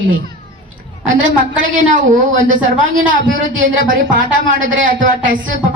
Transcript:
ಅಂದ್ರೆ ಮಕ್ಕಳಿಗೆ ನಾವು ಒಂದು ಸರ್ವಾಂಗೀಣ ಅಭಿವೃದ್ಧಿ ಅಂದ್ರೆ ಬರೀ ಪಾಠ ಮಾಡಿದ್ರೆ ಅಥವಾ ಟೆಸ್ಟ್.